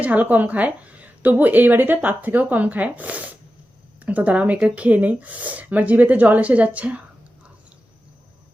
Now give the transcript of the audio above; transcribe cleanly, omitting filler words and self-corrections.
ঝাল কম খায়, তবু এই বাড়িতে তার থেকেও কম খায়। তো তারা আমি একে খেয়ে নেই, আমার জিভেতে জল এসে যাচ্ছে।